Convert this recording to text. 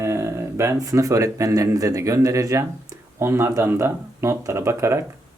Ben sınıf öğretmenlerinize de göndereceğim. Onlardan da notlara bakarak.